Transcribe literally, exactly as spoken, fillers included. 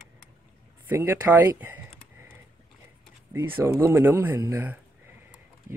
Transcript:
Finger tight. These are aluminum, and uh,